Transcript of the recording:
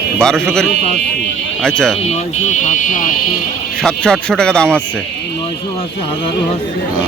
1200 করে। আচ্ছা, 900, 700, 800। 700-800 টাকা দাম আসছে। 900 আছে, হাজারও আছে।